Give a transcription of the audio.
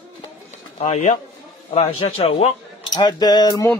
ها هي راه جا تا هو هاد.